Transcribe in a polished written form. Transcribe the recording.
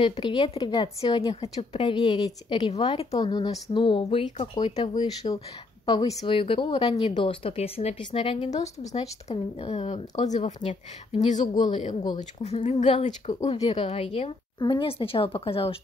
Привет, ребят! Сегодня хочу проверить Reward, он у нас новый какой-то вышел. Повысь свою игру, ранний доступ. Если написано ранний доступ, значит, отзывов нет. Внизу галочку убираем. Мне сначала показалось,